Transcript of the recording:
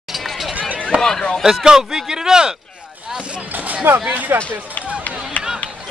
Come on, girl. Let's go, V. Get it up. Come on, V. You got this.